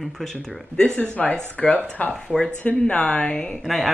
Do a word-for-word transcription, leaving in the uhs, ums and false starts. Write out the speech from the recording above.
I'm pushing through it. This is my scrub top for tonight. And I